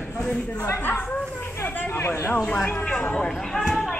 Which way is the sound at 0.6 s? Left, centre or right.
Left.